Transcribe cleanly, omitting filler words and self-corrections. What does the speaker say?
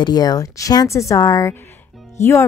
Video, chances are you